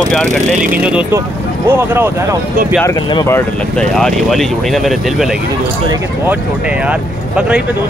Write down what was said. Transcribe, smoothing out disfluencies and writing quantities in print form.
प्यार कर ले, लेकिन जो दोस्तों वो बकरा होता है ना उसको प्यार करने में बड़ा डर लगता है यार। ये वाली जोड़ी ना मेरे दिल पे लगी थी दोस्तों, लेकिन बहुत छोटे हैं यार। बकरा पे दोस्तों।